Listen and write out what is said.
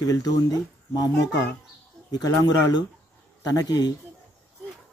వెళ్తూ ఉంది. మా అమ్మ ఒక వికలాంగురాలు. తనకి.